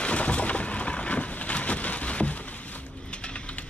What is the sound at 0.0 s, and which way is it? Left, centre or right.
Rain, left.